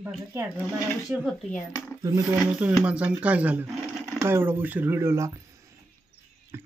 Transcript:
बघा की अगं, मला उशीर होतो या. तर मित्रांनो, तुम्ही माणसानं काय झालं, काय एवढा उशीर व्हिडिओला?